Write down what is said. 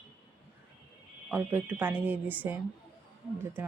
অল্প একটু পানি দিয়ে দিছে যাতে।